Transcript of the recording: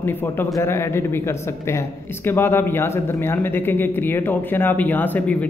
अपनी फ़ोटो वगैरह एडिट भी कर सकते हैं। इसके बाद आप यहाँ से दरमियान में देखेंगे क्रिएट ऑप्शन है, आप यहाँ से भी।